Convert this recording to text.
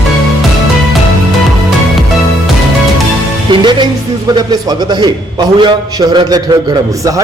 India times news मध्ये आपले स्वागत आहे. पाहूया शहरातल्या ठळक घडामोडी. 6.